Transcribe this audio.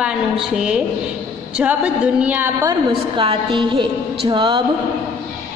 છે જબ દુનિયા પર મુસ્કાતી હે, જબ.